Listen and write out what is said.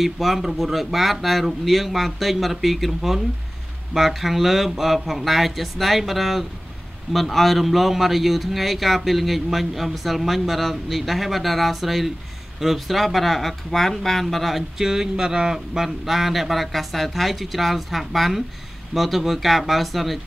2900 បាត ដែលរូបនាងបានទិញមកពីក្រុមហ៊ុនបាទខាងលើផងដែរ។ ជាក់ស្ដែងបាទមិនឲ្យរំលងបាទយូរថ្ងៃ កាលពីល្ងាចមិញម្សិលមិញបាទនេះដែរ បាទតារាស្រីរូបស្រស់បាទខ្វាន់បានបាទអញ្ជើញបាទបណ្ដាអ្នកបាទកាសែតថៃជាច្រើនស្ថាប័នមកធ្វើការបើកសន្និ